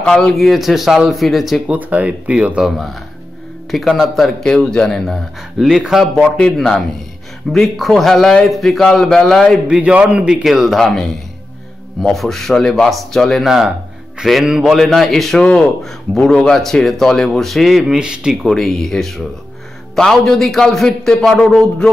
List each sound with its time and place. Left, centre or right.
0.0 s speech: centre
1.7 s speech: right
2.6 s speech: centre
6.1 s a man's voice: centre
9.8 s a man's voice: centre
14.8 s speech: centre
18.5 s a man's voice: centre